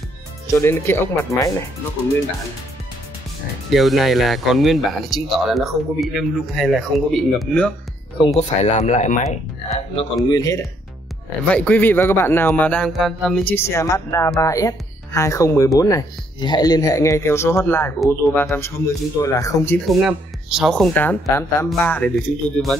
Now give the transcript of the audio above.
Cho đến cái ốc mặt máy này nó còn nguyên bản. Đấy, điều này là còn nguyên bản thì chứng tỏ là nó không có bị đâm đụng hay là không có bị ngập nước, không có phải làm lại máy. Đấy, nó còn nguyên hết ạ. Đấy, vậy quý vị và các bạn nào mà đang quan tâm đến chiếc xe Mazda 3S 2014 này thì hãy liên hệ ngay theo số hotline của ô tô 360 chúng tôi là 0905 608 883 để được chúng tôi tư vấn.